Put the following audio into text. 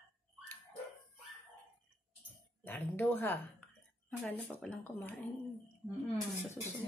Narduha. Maganda pa palang kumain. Sa susunod.